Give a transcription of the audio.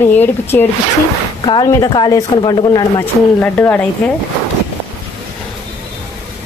ఏడిపిచ్చి ఏడిపిచ్చి కాలు మీద కాలు వేసుకుని పండుకున్నాడు మా చిన్న లడ్డుగాడైతే.